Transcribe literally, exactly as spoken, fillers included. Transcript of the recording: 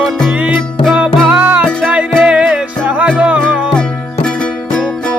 নিত্য বাসাই রে সাগর।